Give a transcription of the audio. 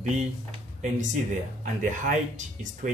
B, and C there, and the height is 20.